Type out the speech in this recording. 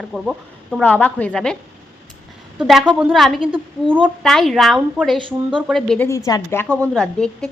করব, তোমরা অবাক হয়ে যাবে। তো দেখো বন্ধুরা, আমি কিন্তু পুরোটাই রাউন্ড করে সুন্দর করে বেঁধে দিয়েছি। আর দেখো বন্ধুরা, দেখতে